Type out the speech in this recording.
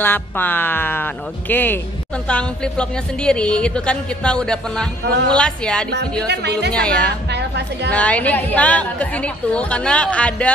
8. Oke. Tentang flip-flopnya sendiri itu kan kita udah pernah mengulas ya di video sebelumnya ya. Nah, ini kita kesini tuh karena ada